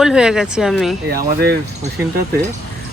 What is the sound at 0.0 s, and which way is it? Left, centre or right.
Speech, centre.